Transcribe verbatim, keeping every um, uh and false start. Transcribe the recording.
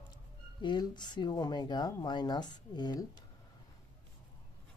L C omega minus L.